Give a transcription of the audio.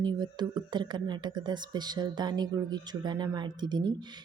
ಇವತ್ತು ಉತ್ತರ ಕರ್ನಾಟಕದ ಸ್ಪೆಷಲ್ ದಾನಿಗುಳ್ಗಿ ಚೂಡಾನ ಮಾಡ್ತಿದ್ದೀನಿ.